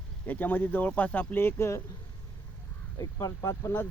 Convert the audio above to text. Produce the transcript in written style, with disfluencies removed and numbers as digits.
याच्यामध्ये जवळपास आपले एक 5-50.